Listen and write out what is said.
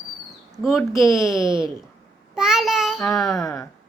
Good girl. ആ.